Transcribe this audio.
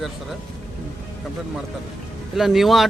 Sir, complaint ಮಾಡ್ತಾರೆ. ಇಲ್ಲ, ನೀವು.